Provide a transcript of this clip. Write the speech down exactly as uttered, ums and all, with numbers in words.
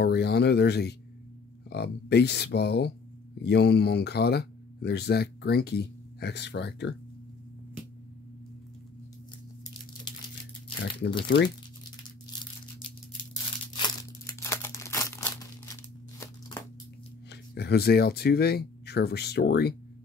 Laureano. There's a, a baseball, Yoan Moncada. There's Zack Greinke, X-Fractor. Pack number three. Jose Altuve, Trevor Story,